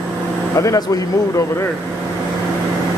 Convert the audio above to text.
I think that's what he moved over there.